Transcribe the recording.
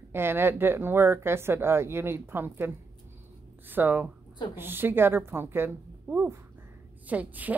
And it didn't work. I said, you need pumpkin. So It's okay. She got her pumpkin. Woo. Say,